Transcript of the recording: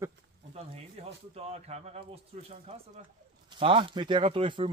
Und am Handy hast du da eine Kamera, wo du zuschauen kannst, oder? Nein, mit der tue ich filmen.